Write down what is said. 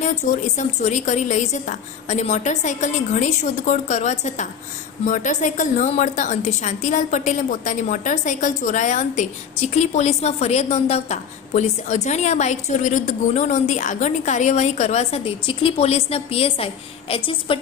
ચોર ઇસમ ચોરી કરી લઈ જતા અને મોટરસાયકલની ઘણી શોધખોળ કરવા છતાં મોટરસાયકલ ન મળતા અંતે શાંતિલાલ પટેલે પોતાની મોટરસાયકલ ચોરાયા અંતે ચીખલી પોલીસમાં ફરિયાદ નોંધાવતા પોલીસે અજાણ્યા બાઇક ચોર વિરુદ્ધ ગુનો નોંધી આગળની કાર્યવાહી કરવા સાથે ચીખલી પોલીસના પીએસઆઈ એચએસ.